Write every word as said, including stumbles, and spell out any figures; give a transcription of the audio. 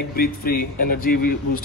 Breathe Free energy boost.